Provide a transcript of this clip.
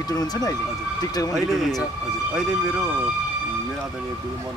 हुन्छ नि अहिले? हजुर। टिकटकमा अहिले हजुर, अहिले मेरो आदरणीय गुरु।